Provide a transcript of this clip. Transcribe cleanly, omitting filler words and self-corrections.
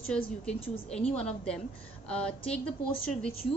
You can choose any one of them. Take the posture which you